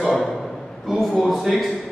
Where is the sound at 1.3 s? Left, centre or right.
Centre.